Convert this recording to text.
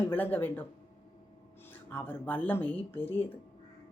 விளங்க வேண்டும். அவர் வல்லமை பெரியது.